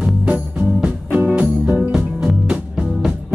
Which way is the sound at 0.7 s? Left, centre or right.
Centre.